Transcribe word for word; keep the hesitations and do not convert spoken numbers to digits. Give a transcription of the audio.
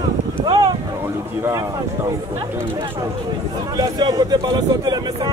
Alors, on le dira en temps opportun. Côté ballon, sortez les.